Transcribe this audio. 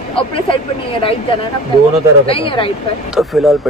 अपने साइड पर नहीं है, राइट जाना है ना अपने को, दोनों तरफ है। नहीं है राइट पर। तो फिलहाल।